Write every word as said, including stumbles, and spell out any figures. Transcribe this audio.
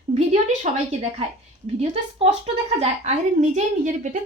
ভিডিওটি সবাইকে দেখায়। ভিডিওতে স্পষ্ট দেখা যায়, আহির নিজেই নিজের পেটে।